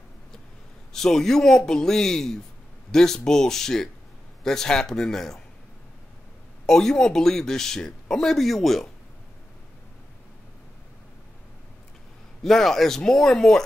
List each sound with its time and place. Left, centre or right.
0.9 s speech: centre
6.6 s speech: centre
12.4 s speech: centre